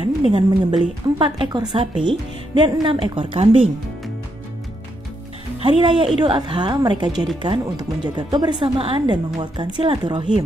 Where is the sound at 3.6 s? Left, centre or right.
Centre.